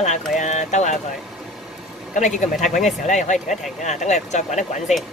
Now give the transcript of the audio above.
下佢啊，兜下佢。咁你見佢唔係太滾嘅時候咧，又可以停一停啊，等佢再滾一滾先。